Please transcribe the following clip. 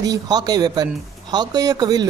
ఇది హాక్ఐ వెపన్. హాక్ఐ యొక్క విల్లు.